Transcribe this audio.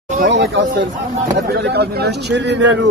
Կարող եք ասել, Ադրբեջանի կազմի մեջ չի լինելու։